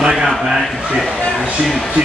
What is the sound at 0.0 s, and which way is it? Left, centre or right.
Speech, centre.